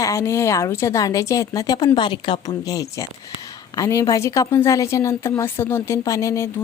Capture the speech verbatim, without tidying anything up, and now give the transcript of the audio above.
आणि आळूच्या दांड्या ज्या आहेत ना, त्या पण बारीक कापून घ्यायच्यात. आणि भाजी कापून झाल्याच्या नंतर मस्त दोन तीन पाण्याने धुवून.